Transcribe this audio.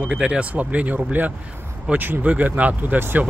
Благодаря ослаблению рубля очень выгодно оттуда все.